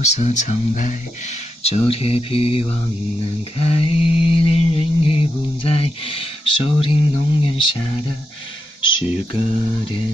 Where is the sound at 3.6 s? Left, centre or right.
Left.